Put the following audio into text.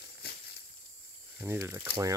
I needed a clamp.